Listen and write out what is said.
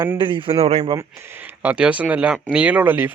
Leaf എന്ന് പറയുമ്പം അത്യാവശ്യം നല്ല നീളമുള്ള ലീഫ്.